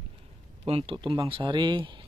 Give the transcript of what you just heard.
Untuk tumbang sari.